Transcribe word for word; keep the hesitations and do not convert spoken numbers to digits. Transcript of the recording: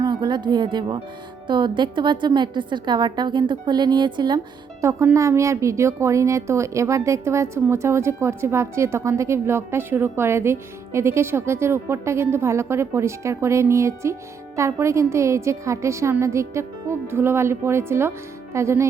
ওগুলো ধুয়ে দেব। তো দেখতে পাচ্ছ ম্যাট্রেসের কাভারটাও কিন্তু খুলে নিয়েছিলাম, তখন না আমি আর ভিডিও করি না। তো এবার দেখতে পাচ্ছ মোছামুছি করছি, ভাবছি তখন থেকে ব্লগটা শুরু করে দিই। এদিকে শোকেসের উপরটা কিন্তু ভালো করে পরিষ্কার করে নিয়েছি। তারপরে কিন্তু এই যে খাটের সামনের দিকটা খুব ধুলোবালি পড়েছিল, তার জন্য।